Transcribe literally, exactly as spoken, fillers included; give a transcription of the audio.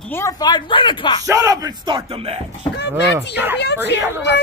Glorified rent-a-cop! Shut up and start the match! Go back to your wheelchair.